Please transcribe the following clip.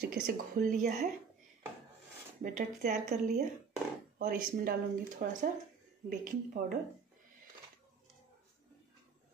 तरीके से घोल लिया है, बैटर तैयार कर लिया। और इसमें डालूंगी थोड़ा सा बेकिंग पाउडर।